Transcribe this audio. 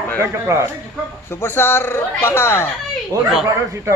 Kan coklat. Superstar paha. Oh, coklat kita.